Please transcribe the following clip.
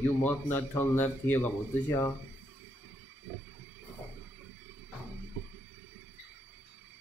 You must not turn left here가 뭔 뜻이야?